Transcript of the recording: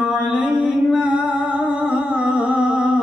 علينا.